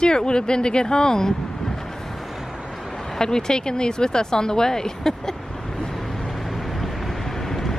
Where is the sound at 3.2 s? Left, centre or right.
Left.